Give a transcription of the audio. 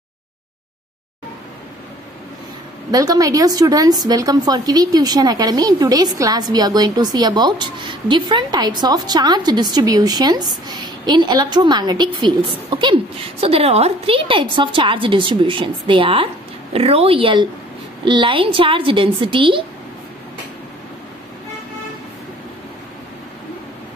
Welcome my dear students, welcome for Kiwi Tuition Academy. In today's class we are going to see about different types of charge distributions in electromagnetic fields. Okay, so there are three types of charge distributions. They are rho L, line charge density,